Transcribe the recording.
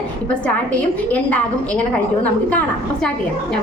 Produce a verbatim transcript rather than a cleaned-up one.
ഇപ്പൊ സ്റ്റാർട്ട് ചെയ്യും. എന്താകും, എങ്ങനെ കഴിക്കുമെന്ന് നമുക്ക് കാണാം. അപ്പോൾ സ്റ്റാർട്ട് ചെയ്യാം. ഞാൻ.